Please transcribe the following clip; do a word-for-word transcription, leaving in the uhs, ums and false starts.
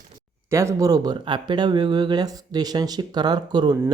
त्याचबरोबर अपेडा वेगवेगळ्या देशांशी करार करून.